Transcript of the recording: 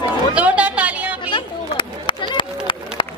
जोरदार तालियां प्लीज।